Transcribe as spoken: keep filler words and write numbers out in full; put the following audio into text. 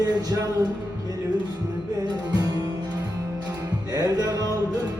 Canım gel üzme beni. Nerede kaldın?